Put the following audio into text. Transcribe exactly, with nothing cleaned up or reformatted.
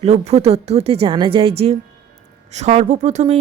লভ্য তথ্য হতে জানা যায় যে সর্বপ্রথম এই।